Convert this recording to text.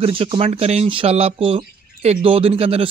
के नीचे कमेंट करें, इंशाल्लाह आपको 1-2 दिन के अंदर।